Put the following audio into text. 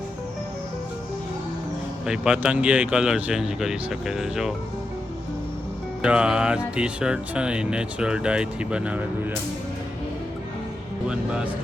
ભાઈ, પતંગિયા colour change કરી શકે છે. જો, આ ટી શર્ટ છે ને, એ નેચરલ ડાયથી બનાવેલું છે. One.